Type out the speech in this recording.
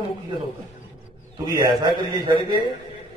मुक्की गेआ सौदा। तुगी ऐसा करियै छड्डगे।